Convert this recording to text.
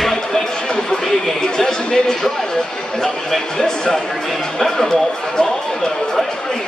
I'd like to thank you for being a designated driver and helping make this Tiger game memorable for all the right reasons.